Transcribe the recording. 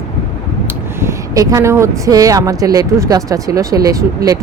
এখানে হচ্ছে আমার যে লেটুস গাছটা ছিল, সেই লেটুস।